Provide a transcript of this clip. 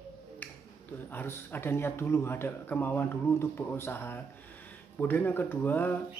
Harus ada niat dulu, ada kemauan dulu untuk berusaha. Kemudian yang kedua,